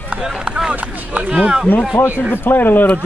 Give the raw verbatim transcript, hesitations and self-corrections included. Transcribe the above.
Move, move closer to the plate a little.